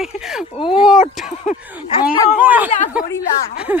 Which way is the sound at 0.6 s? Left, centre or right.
Left.